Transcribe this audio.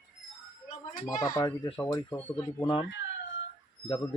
মাতা পায়ের পিঠে সবারই শতকোটি প্রণাম। যত।